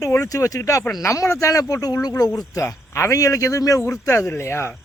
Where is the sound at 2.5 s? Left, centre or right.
Left.